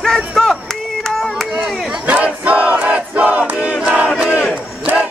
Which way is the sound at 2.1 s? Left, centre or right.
Right.